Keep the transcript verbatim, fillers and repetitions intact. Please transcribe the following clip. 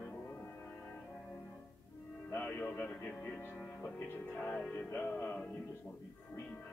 Now y'all gotta get hitched, but hitching ties you down. You just wanna be free.